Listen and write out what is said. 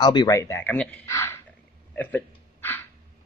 I'll be right back. I'm gonna... If it...